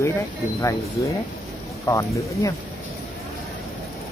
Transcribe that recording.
Đấy, đường ray ở dưới đấy còn nữa nha.